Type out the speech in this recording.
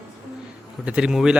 कुठेतरी मूवीला.